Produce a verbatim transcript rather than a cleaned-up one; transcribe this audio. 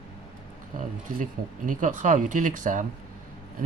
เข้าอยู่ที่เลขหกอันนี้ก็เข้าอยู่ที่เลขสาม